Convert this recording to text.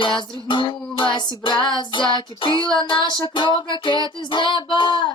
Здригнулась і враз закипіла наша кров, ракети з неба.